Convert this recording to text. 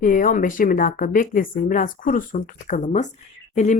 Bir 15-20 dakika beklesin. Biraz kurusun tutkalımız. Elim.